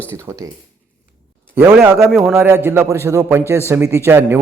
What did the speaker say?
उपस्थित होते. यावेळी आगामी होणाऱ्या जिल्हा परिषद व पंचायत समितीच्या.